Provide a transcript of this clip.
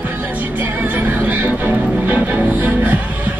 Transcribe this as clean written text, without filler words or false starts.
Let you down.